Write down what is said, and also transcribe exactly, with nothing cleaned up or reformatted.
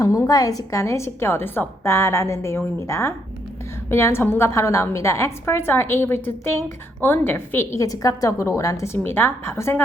전문가의 직관을 쉽게 얻을 수 없다라는 내용입니다. 왜냐하면 전문가 바로 나옵니다. Experts are able to think on their feet. 이게 즉각적으로 라는 뜻입니다. 바로 생각.